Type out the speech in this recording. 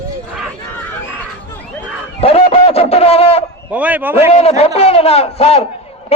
పదే పదే చెప్తున్నాను, బాబాయ్ బాబాయ్. పంపించండి సార్.